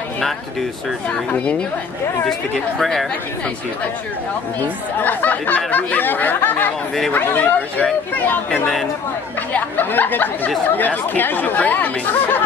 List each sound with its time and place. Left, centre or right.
1.3 s speech: centre
2.8 s speech: centre
4.6 s speech: left
8.5 s speech: centre
9.5 s speech: left